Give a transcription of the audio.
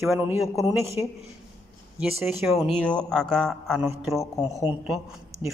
Que van unidos con un eje y ese eje va unido acá a nuestro conjunto.